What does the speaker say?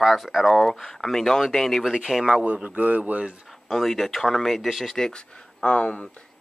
Products at all. I mean, the only thing they really came out with was good was only the tournament edition sticks.